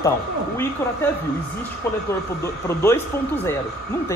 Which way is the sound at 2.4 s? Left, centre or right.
Centre.